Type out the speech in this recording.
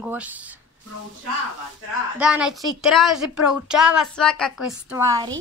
Gos. Proučava, traži. Da, znači traži, proučava svakakve stvari.